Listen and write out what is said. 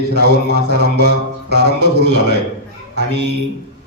श्रावण मासारंभ प्रारंभ सुरू झालाय आणि.